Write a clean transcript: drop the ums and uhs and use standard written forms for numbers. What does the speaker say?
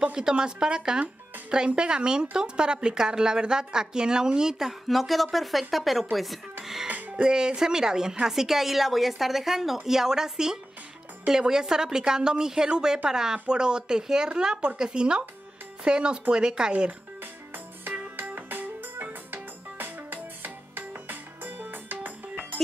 Poquito más para acá. Traen pegamento para aplicar, la verdad, aquí en la uñita. No quedó perfecta, pero pues se mira bien. Así que ahí la voy a estar dejando. Y ahora sí, le voy a estar aplicando mi gel UV para protegerla, porque si no, se nos puede caer.